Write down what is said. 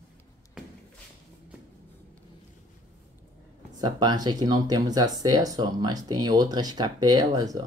Essa parte aqui não temos acesso, ó, mas tem outras capelas, ó.